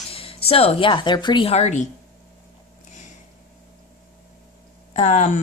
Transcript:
So yeah, they're pretty hardy.